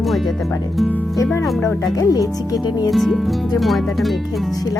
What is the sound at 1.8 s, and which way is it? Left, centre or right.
Speech, left.